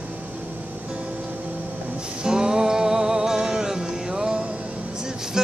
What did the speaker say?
And forever yours. It